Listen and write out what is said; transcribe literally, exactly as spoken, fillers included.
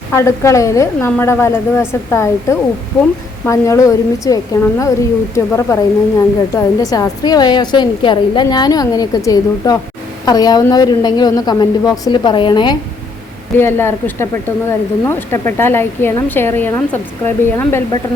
അടുക്കളയിൽ നമ്മുടെ വലതുവശത്തായിട്ട് ഉപ്പും മഞ്ഞളും ഒരുമിച്ച് വെക്കണമെന്ന് ഒരു യൂട്യൂബർ പറയുന്നത് ഞാൻ കേട്ടു. അതിന്റെ ശാസ്ത്രീയ വശം എനിക്കറിയില്ല. ഞാനും അങ്ങനെയൊക്കെ ചെയ്തു കേട്ടോ. അറിയാവുന്നവരുണ്ടെങ്കിൽ ഒന്ന് കമൻറ്റ് ബോക്സിൽ പറയണേ. വീഡിയോ എല്ലാവർക്കും ഇഷ്ടപ്പെട്ടു എന്ന് കരുതുന്നു. ഇഷ്ടപ്പെട്ടാൽ ലൈക്ക് ചെയ്യണം, ഷെയർ ചെയ്യണം, സബ്സ്ക്രൈബ് ചെയ്യണം, ബെൽ ബട്ടൺ.